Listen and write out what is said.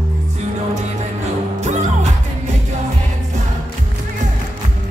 'Cause you don't even know. Come on! I can make your hands clap.